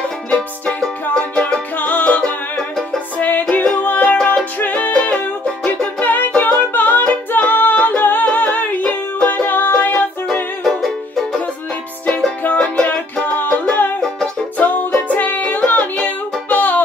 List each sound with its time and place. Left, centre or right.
0.3 s music: left
1.8 s music: left
5.6 s music: centre
5.9 s music: left
10.6 s music: centre
12.4 s music: left
12.8 s music: left
15.0 s music: left